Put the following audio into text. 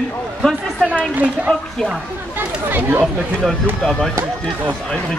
Was ist denn eigentlich Okja? Und die offene Kinder- und Jugendarbeit besteht aus Einrichtungen.